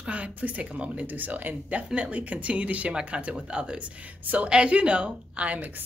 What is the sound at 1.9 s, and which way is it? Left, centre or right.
Speech, right.